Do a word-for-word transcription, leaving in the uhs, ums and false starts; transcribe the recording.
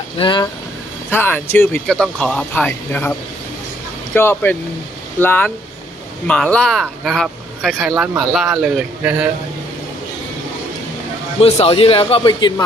นะฮะ ถ้าอ่านชื่อผิดก็ต้องขออภัยนะครับ ก็เป็นร้าน หมาล่านะครับคล้ายๆร้านหมาล่าเลยนะฮะ เมื่อเสาร์ที่แล้วก็ไปกินหมา